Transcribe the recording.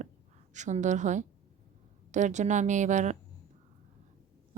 সুন্দর হয়। তো এর জন্য আমি এবার